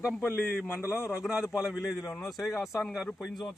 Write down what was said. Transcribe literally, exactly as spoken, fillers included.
చింతంపల్లి మండలం రఘునాథపాలెం విలేజ్ లో ఉన్న షేక్ హసాన్ గారు పోయిన సంవత్సరం.